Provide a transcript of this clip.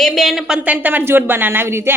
બે બે ને પણ ત્રણ તમારે જોડ બનાવવાના આવી રીતે.